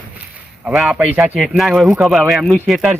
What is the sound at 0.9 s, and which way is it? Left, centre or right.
Speech, centre.